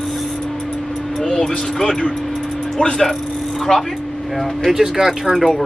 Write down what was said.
Oh, this is good, dude. What is that? A crappie? Yeah, it just got turned over.